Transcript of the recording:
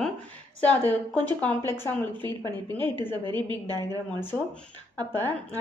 So அது கொஞ்சம் காம்ப்ளெக்ஸாக உங்களுக்கு ஃபீல் பண்ணியிருப்பீங்க. It is a very big diagram also. அப்போ.